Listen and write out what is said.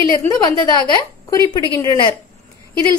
இருந்து வந்ததாக குறிப்பிடுகின்றனர். இதில்